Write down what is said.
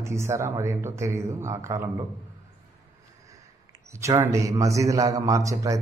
తీసారా మరి ఏంటో తెలియదు ఆ కాలంలో. చూడండి, మసీదు లాగా మార్చే ప్రయత్నం.